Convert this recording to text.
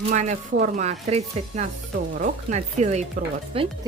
У мене форма 30 на 40 на цілий противень.